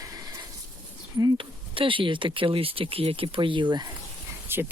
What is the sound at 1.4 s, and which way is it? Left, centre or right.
Speech, right.